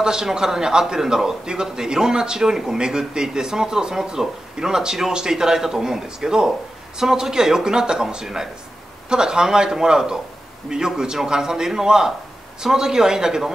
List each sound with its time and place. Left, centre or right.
0.0 s a man's voice: centre